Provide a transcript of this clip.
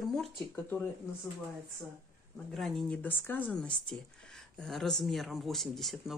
Натюрмортик, который называется «На грани недосказанности», размером 80 на